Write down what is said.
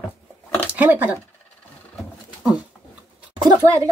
해물파전. 구독, 좋아요 눌러.